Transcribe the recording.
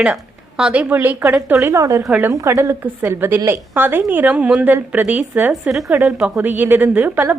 அதேவேளை கடற்தொழிலாளர்களும் கடலுக்கு செல்வதில்லை. அதே நேரம் முந்தல் பிரதேச சிறுகடல் பகுதியிலிருந்து பல